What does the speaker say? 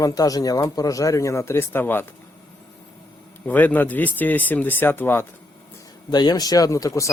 Навантаження лампи розжарювання на 300 Вт. Видно 280 Вт. Даємо ще одну таку саму.